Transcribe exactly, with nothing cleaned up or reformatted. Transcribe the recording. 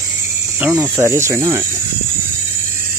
I don't know if that is or not.